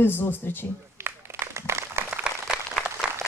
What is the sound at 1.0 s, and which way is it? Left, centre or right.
Applause, right.